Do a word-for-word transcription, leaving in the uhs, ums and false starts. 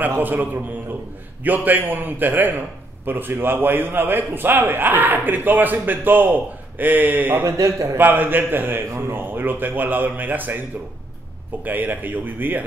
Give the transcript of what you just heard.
Una cosa del otro mundo. Yo tengo un terreno, pero si lo hago ahí de una vez, tú sabes. Ah, Cristóbal se inventó eh, para vender terreno. Para vender terreno, sí. No, y lo tengo al lado del megacentro, porque ahí era que yo vivía.